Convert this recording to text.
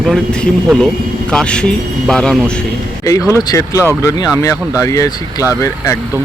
অগ্রণীর theme হলো কাশী বারাণসী। এই হলো চেতলা অগ্রণী। আমি এখন দাঁড়িয়ে আছি ক্লাবের একদম